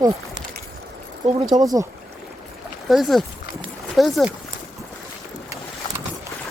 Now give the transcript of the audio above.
어부님 잡았어. Nice. Nice.